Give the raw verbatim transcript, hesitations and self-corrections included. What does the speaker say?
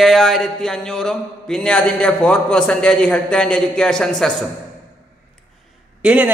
ഏഴായിരത്തി അഞ്ഞൂറും പിന്നെ അതിന്റെ four percentage health and education സെസ്സും. ഇനി.